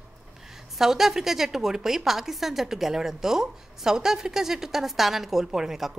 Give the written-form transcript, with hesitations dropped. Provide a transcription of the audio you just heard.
South Africa జట్టు ఓడిపోయి పాకిస్తాన్ జట్టు గెలవడంతో సౌత్ ఆఫ్రికా జట్టు తన స్థానాన్ని కోల్పోవడమే కాకుండా.